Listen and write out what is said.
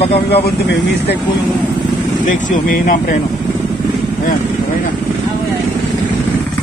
Pagka may babang dumi, umi-slide po yung Lexio, humihina ang preno. Ayan, okay na.